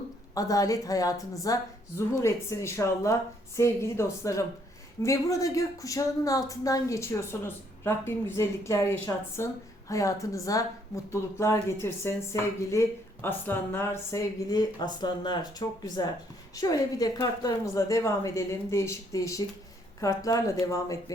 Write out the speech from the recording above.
Adalet hayatınıza zuhur etsin inşallah sevgili dostlarım. Ve burada gök kuşağının altından geçiyorsunuz. Rabbim güzellikler yaşatsın, hayatınıza mutluluklar getirsin sevgili aslanlar, sevgili aslanlar. Çok güzel. Şöyle bir de kartlarımızla devam edelim. Değişik değişik kartlarla devam etmek.